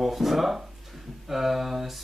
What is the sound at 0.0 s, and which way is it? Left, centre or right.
Speech, centre.